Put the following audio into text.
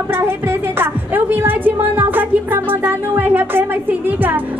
Pra representar. Eu vim lá de Manaus aqui pra mandar no RAP, mas se liga.